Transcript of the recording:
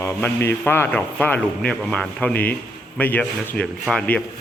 มันมีฝ้า drop ฝ้าหลุมเนี่ยประมาณเท่านี้ไม่เยอะนะส่วนใหญ่เป็นฝ้าเรียบ